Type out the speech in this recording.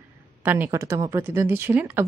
তার নিকটতম প্রতিদ্বন্দ্বী ছিলেন।